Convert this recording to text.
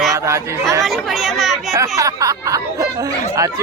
વાત સાચી છે. અમારી ફળિયામાં આવ્યા છે. સાચી.